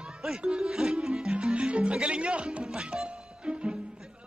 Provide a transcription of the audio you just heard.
Uy! Ang galing nyo! Ay.